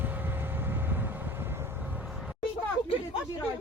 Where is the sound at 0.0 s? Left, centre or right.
Right.